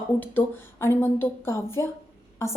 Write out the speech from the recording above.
उठतो आणि म्हणतो, काव्या. असा.